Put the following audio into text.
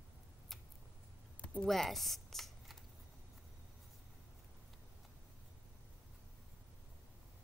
West.